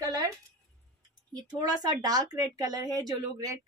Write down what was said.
colour, ये थोड़ा सा dark red colour है, जो लोग रेड